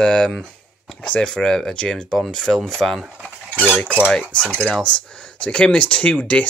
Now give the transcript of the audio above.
Like I say, for a James Bond film fan, really quite something else. So it came in this two-disc.